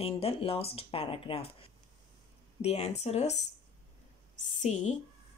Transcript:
In the last paragraph. The answer is C.